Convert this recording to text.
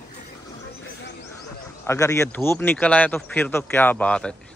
अगर ये धूप निकल आए तो फिर तो क्या बात है।